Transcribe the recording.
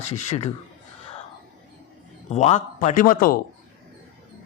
శిష్యుడు వాక్పటిమతో.